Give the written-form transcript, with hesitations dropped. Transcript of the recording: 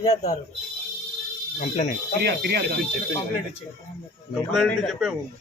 Complaint. Complaint చెప్పాము.